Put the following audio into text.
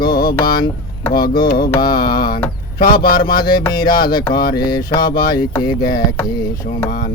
ভগবান ভগবান সবার মাঝে বিরাজ করে, সবাইকে দেখে সমান।